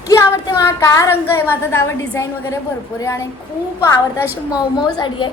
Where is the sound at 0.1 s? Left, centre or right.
Centre.